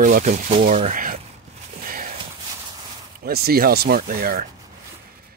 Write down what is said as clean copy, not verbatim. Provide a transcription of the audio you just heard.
We're looking for. Let's see how smart they are.